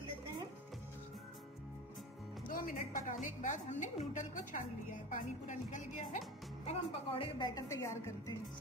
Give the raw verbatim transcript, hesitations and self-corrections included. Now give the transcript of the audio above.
लेते हैं। दो मिनट पकाने के बाद हमने नूडल को छान लिया है, पानी पूरा निकल गया है। अब हम पकौड़े का बैटर तैयार करते हैं।